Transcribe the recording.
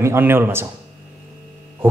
हामी अन्यलमा छौँ। हो।